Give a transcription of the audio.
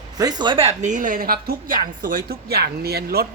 สวยๆแบบนี้เลยนะครับ ทุกอย่างสวยทุกอย่างเนียนรถ